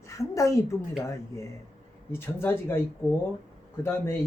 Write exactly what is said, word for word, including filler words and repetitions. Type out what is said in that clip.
상당히 이쁩니다. 이게 이 전사지가 있고 그 다음에.